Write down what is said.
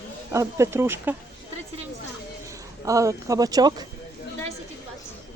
А петрушка? 30 гривень 100 грам. А кабачок? 10 і 20.